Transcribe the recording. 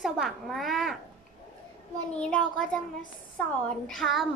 สว่างมาก วันนี้เราก็จะมาสอนทำ